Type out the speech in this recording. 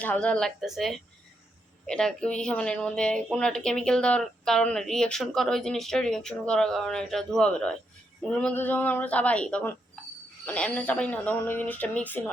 ঝাল ঝাল লাগতেছে। এটা কেউই খাবেন। এর মধ্যে কোনো একটা কেমিক্যাল দেওয়ার কারণে রিয়াকশন করে, ওই জিনিসটা রিয়াকশন করার কারণে এটা ধোঁয়া বেরোয়। মুখের মধ্যে যখন আমরা চাবাই তখন, মানে এমনি চাবাই না, তখন ওই জিনিসটা মিক্সিং হয়।